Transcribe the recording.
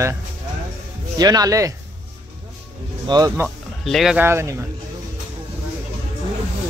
ये नाले और लेकर गया था नहीं मैं।